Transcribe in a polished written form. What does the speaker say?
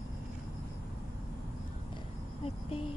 I